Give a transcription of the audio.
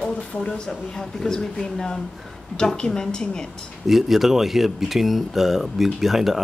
All the photos that we have, because we've been documenting it. You're talking about here between behind the.